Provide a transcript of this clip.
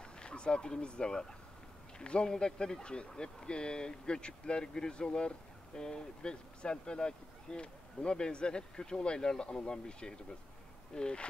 Misafirimiz de var. Zonguldak tabii ki hep göçükler, grizolar ve sel felaketi, buna benzer hep kötü olaylarla anılan bir şehrimiz.